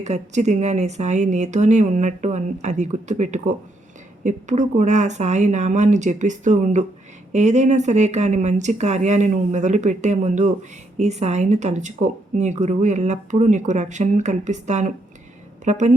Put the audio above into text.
ఖచ్చితంగా నీ సాయి నీతోనే ఉన్నట్టు అది గుర్తుపెట్టుకో. ఎప్పుడు కూడా సాయి నామాన్ని జపిస్తూ ఉండు. ఏదైనా సరే కానీ మంచి కార్యాన్ని నువ్వు మొదలుపెట్టే ముందు ఈ సాయిని తలుచుకో. నీ గురువు ఎల్లప్పుడూ నీకు రక్షణను కల్పిస్తాను. ప్రపంచ.